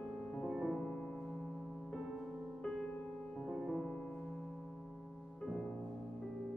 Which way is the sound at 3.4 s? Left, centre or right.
Centre.